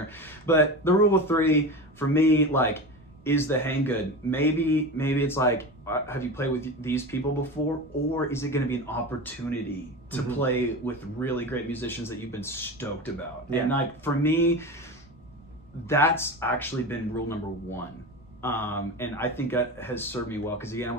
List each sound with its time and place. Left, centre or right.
0.0 s speech: centre
8.3 s speech: centre
15.9 s speech: centre